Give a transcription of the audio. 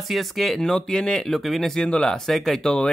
Así es que no tiene lo que viene siendo la seca y todo.